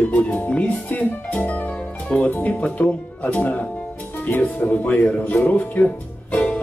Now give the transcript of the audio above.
Будет «Мисти». Вот, и потом одна пьеса в моей аранжировке.